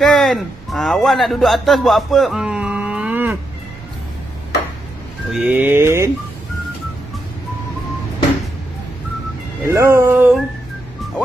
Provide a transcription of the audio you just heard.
Kan? Ha, awak nak duduk atas buat apa? Oyen. Hello.